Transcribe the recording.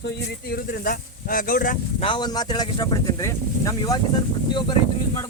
So ಈ ರೀತಿ ಇರೋದ್ರಿಂದ ಗೌಡ್ರ, ನಾವು ಒಂದು ಮಾತು ಹೇಳಕ್ ಇಷ್ಟಪಡ್ತೀನಿ ರೀ. ನಮ್ಮ ಯುವ ಕಿಸಾನ್ ಪ್ರತಿಯೊಬ್ಬ ರೈತರು ಯೂಸ್.